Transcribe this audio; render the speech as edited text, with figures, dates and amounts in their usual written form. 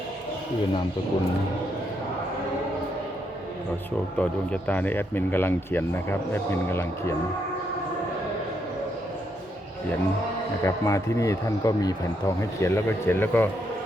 ชื่อนามสกุล ต่อโชคต่อดวงชะตาในแอดมินกำลังเขียนนะครับแอดมินกำลังเขียน นะครับมาที่นี่ท่านก็มีแผ่นทองให้เขียนแล้วก็เขียนแล้วก็